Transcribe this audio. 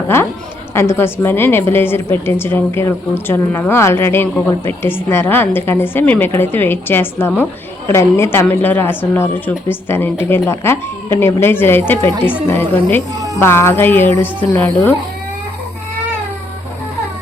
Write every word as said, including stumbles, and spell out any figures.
అందుకోసమని నెబులైజర్ పెట్టించడానికి ఇక్కడ కూర్చొని ఉన్నాము. ఆల్రెడీ ఇంకొకరు పెట్టిస్తున్నారు, అందుకనేసి మేము ఎక్కడైతే వెయిట్ చేస్తున్నాము. ఇక్కడ అన్ని తమిళ్లో రాసున్నారు, చూపిస్తాను ఇంటికి వెళ్ళాక. ఇక్కడ నెబులైజర్ అయితే పెట్టిస్తున్నారు. ఇదిగోండి, బాగా ఏడుస్తున్నాడు.